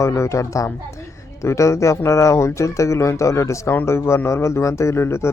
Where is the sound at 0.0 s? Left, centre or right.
Left.